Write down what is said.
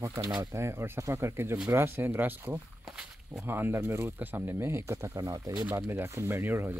करना होता है और सफा करके जो ग्रास है, ग्रास को वहाँ अंदर में रूट का सामने में इकट्ठा करना होता है। ये बाद में जाके मैन्योर हो।